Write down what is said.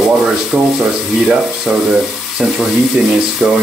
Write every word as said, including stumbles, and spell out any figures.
The water is cold, so it's heat up, so the central heating is going.